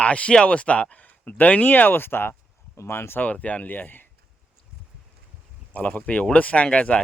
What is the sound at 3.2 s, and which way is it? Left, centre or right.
Speech, left.